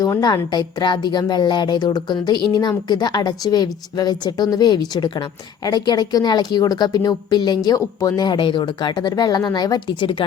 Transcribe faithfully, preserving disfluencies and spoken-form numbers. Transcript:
അതുകൊണ്ടാണ് കേട്ടോ ഇത്ര അധികം വെള്ളം ആഡ് ചെയ്ത് കൊടുക്കുന്നത്. ഇനി നമുക്കിത് അടച്ച് വേവിച്ച് വെച്ചിട്ട് ഒന്ന് വേവിച്ചെടുക്കണം. ഇടയ്ക്കിടയ്ക്ക് ഒന്ന് ഇളക്കി കൊടുക്കുക. പിന്നെ ഉപ്പില്ലെങ്കിൽ ഉപ്പൊന്ന് ആഡ് ചെയ്ത് കൊടുക്കുക കേട്ടോ. എന്നിട്ട് വെള്ളം നന്നായി വറ്റിച്ചെടുക്കുക.